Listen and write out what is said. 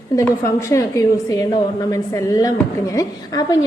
എന്തെങ്കിലും ഫംഗ്ഷനൊക്കെ യൂസ് ചെയ്യേണ്ട ഓർണമെന്റ്സ് എല്ലാം വെക്കും ഞാൻ. അപ്പം.